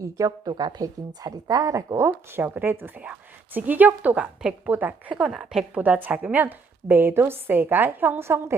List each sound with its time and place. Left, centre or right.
0.0 s a woman's voice: right
0.8 s a woman's voice: right
2.0 s a woman's voice: right
5.1 s a woman's voice: centre
5.8 s a woman's voice: centre